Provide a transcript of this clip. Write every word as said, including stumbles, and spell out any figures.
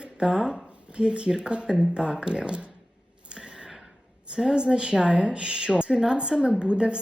Та п'ятірка пентаклів. Це означає, що з фінансами буде.